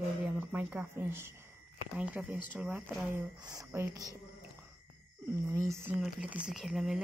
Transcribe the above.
अहिले हाम्रो Minecraft install भयो, तर यो अहिले हामी सिङ्गल प्लेयर त्यसो खेल्न मिल्दैन।